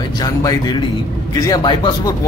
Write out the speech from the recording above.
જાનબાઈ દેરડી, કે જ્યાં બાયપાસ ઉપર.